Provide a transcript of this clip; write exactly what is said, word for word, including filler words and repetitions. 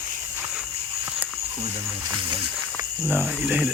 লা ইলাহা।